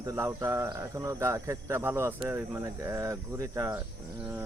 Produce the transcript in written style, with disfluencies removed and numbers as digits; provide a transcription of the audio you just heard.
কিন্তু লাউটা এখনও ক্ষেতটা ভালো আছে, ওই মানে গুড়িটা।